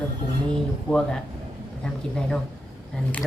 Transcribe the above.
รื่องปรุงมีอยู่ครัวกะไปทำกินได้เนาะอันพี่